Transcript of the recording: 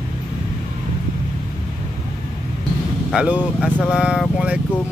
Halo, assalamualaikum.